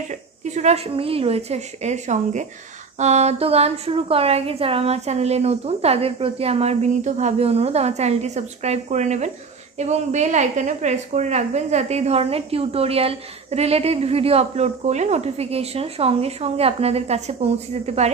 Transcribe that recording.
কিছুটা মিল রয়েছে এর সঙ্গে। তো গান শুরু করার আগে যারা আমার চ্যানেলে নতুন তাদের প্রতি আমার বিনীতভাবে অনুরোধ, আমার চ্যানেলটি সাবস্ক্রাইব করে নেবেন এবং বেল আইকনে প্রেস করে রাখবেন, যাতে এই ধরনের tutorial related video upload করলে নোটিফিকেশন সঙ্গে সঙ্গে আপনাদের কাছে পৌঁছে যেতে পারে।